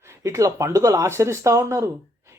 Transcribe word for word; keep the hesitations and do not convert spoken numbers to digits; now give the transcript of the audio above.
ఇట్లా పండుగలు ఆచరిస్తూ ఉన్నారు.